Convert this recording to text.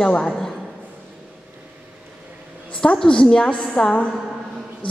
Działania. Status miasta.